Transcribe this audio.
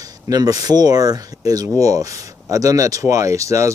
Number 4 is Wolf. I've done that twice. That was